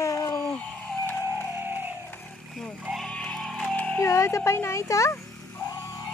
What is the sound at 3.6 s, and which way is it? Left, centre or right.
Music, left.